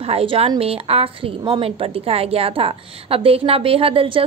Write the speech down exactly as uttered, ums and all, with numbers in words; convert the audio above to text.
भाईजान में आखिरी मोमेंट पर दिखाया गया था। अब देखना बेहद दिलचस्प।